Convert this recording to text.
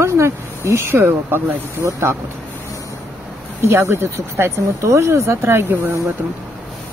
Можно еще его погладить вот так вот. Ягодицу, кстати, мы тоже затрагиваем в этом.